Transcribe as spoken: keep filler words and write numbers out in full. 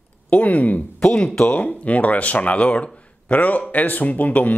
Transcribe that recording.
Un punto, un resonador, pero es un punto.